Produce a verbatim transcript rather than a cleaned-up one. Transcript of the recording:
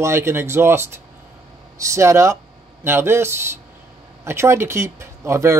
Like an exhaust setup. Now this, I tried to keep a very